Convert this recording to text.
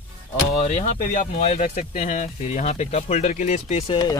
और यहाँ पे भी आप मोबाइल रख सकते हैं। फिर यहाँ पे कप होल्डर के लिए स्पेस है।